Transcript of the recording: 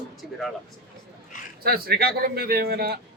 నుంచి విరాళాలు సేకరిస్తారు. సార్, శ్రీకాకుళం మీద ఏమైనా?